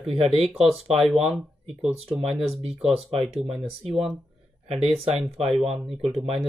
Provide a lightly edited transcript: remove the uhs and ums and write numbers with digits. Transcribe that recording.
We had A cos phi 1 equals to minus B cos phi 2 minus C1, and A sin phi 1 equal to minus.